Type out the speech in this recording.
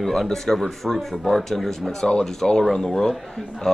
Undiscovered fruit for bartenders and mixologists all around the world.